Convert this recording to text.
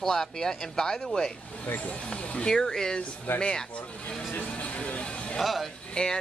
Tilapia. And by the way, Thank you. Here is Matt. Hi. And